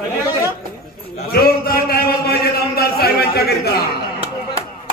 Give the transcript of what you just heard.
जोरदार टाळ्या पाहिजेत आमदार साहेबांच्या करिता.